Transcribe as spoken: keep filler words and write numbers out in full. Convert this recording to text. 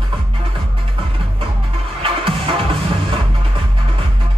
(no speech)